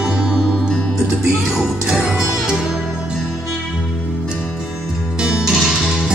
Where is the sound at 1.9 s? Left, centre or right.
Centre.